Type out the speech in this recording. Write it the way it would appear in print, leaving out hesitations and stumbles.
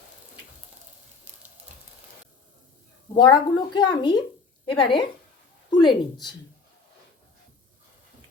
বড়াগুলোকে আমি এবারে তুলে নিচ্ছি।